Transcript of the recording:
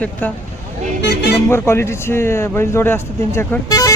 शकता, एक नंबर क्वालिटीचे बैलजोडे असतात त्यांच्याकडे.